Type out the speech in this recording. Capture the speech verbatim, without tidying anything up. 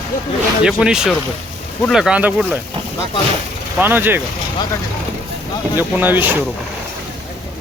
एकोणीसशे रुपये. कुठला कांदा कुठला आहे? पानोचे आहे का? एकोणावीसशे रुपये.